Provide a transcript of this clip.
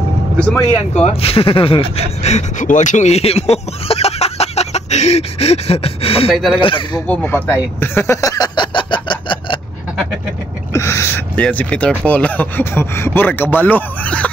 Gusto mo iyan ko? Huwag yung ihi mo. Patay talaga, pati kuko mo patay. Yan si Peter Paul. Murag kabalo.